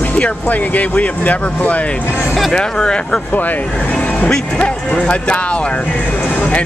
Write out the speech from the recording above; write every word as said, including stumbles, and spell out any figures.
We are playing a game we have never played. Never, ever played. We bet a dollar. And